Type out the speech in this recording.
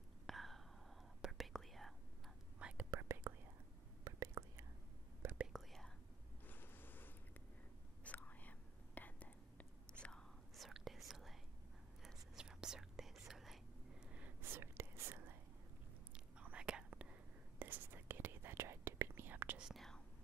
Birbiglia. Mike Birbiglia. Birbiglia. Birbiglia. Saw him and then saw Cirque du Soleil. This is from Cirque du Soleil. Cirque du Soleil. Oh my god. This is the kitty that tried to beat me up just now.